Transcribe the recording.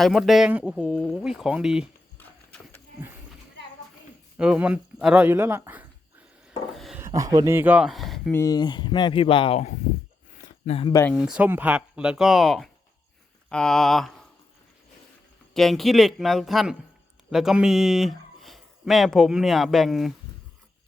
ข่มดแดง โอ้โห ของดี เออ มันอร่อยอยู่แล้วล่ะ อ่ะวันนี้ก็มีแม่พี่บ่าวนะแบ่งส้มผักแล้วก็แกงขี้เหล็กนะทุกท่าน แล้วก็มีแม่ผมเนี่ยแบ่ง